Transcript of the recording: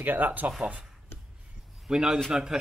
To get that top off. We know there's no pressure.